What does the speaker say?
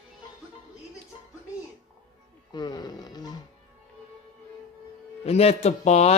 And that's the